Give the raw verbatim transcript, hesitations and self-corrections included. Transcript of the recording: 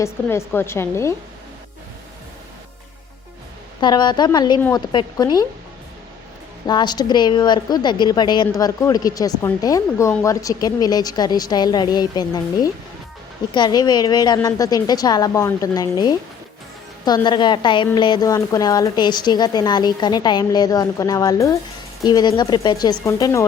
చేసుకుని వేసుకోవచ్చండి. తర్వాత మళ్ళీ మూత పెట్టుకుని లాస్ట్ గ్రేవీ వరకు దగ్గర పడేంత వరకు ఉడికిచ్చేసుకుంటే గోంగూర chicken village curry style ready అయిపోయిందండి. ఈ కర్రీ వేడివేడి అన్నంతో తింటే చాలా బాగుంటుందండి. తొందరగా టైం లేదు అనుకునే వాళ్ళు, టేస్టీగా తినాలి కానీ టైం లేదు అనుకునే వాళ్ళు ఈ విధంగా ప్రిపేర్ చేసుకుంటే నో.